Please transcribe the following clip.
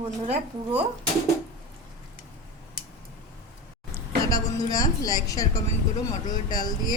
বন্ধুরা পুরো। টাটা বন্ধুরা, like share comment করো মটরের ডাল দিয়ে।